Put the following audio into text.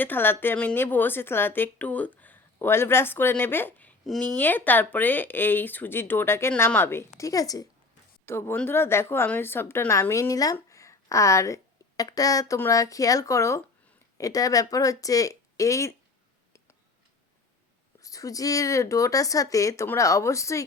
থালাতে আমি নেব সে থালাতে একটু অয়েল ব্রাশ করে নেবে, নিয়ে তারপরে এই সুজির ডোটাকে নামাবে, ঠিক আছে? তো বন্ধুরা দেখো, আমি সবটা নামিয়ে নিলাম। আর একটা তোমরা খেয়াল করো, এটা ব্যাপার হচ্ছে এই সুজির ডোটার সাথে তোমরা অবশ্যই।